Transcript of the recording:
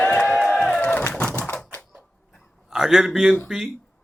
আগের বিএনপি।